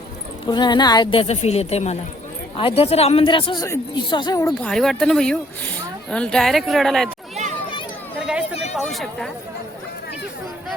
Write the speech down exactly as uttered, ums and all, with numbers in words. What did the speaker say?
पूर्ण आहे ना अयोध्याचं फील येतंय मला. अयोध्याचं राम मंदिर असं असं एवढं भारी वाटतं ना भैयू, डायरेक्ट रडायला येतं. तर गाईज, तुम्ही पाहू शकता किती सुंदर.